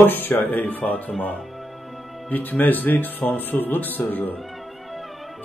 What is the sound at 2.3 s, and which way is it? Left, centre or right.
Speech, left.